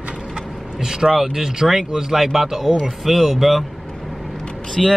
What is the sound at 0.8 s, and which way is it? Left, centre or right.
Speech, centre.